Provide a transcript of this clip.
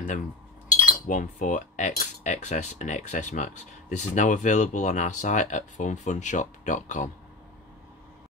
And then one for X, XS and XS Max. This is now available on our site at phonefunshop.com.